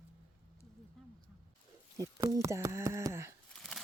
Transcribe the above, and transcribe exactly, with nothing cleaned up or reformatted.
เห็ดพึ่งจ้า